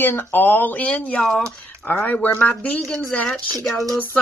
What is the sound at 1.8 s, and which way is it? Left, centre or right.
Speech, left.